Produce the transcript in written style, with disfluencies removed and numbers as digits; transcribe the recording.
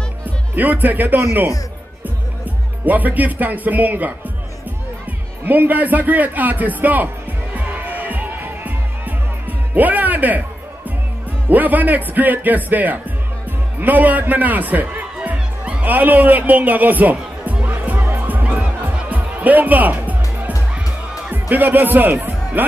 You take, you don't know. We have to give thanks to Munga. Munga is a great artist, though. Hold on there. We have a next great guest there. No word, me not say. All over at Munga go so. Munga, big up yourself.